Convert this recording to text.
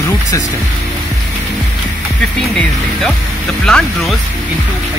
Root system. 15 days later, the plant grows into a